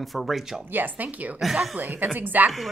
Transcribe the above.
For Rachel. Yes, thank you. Exactly. That's exactly what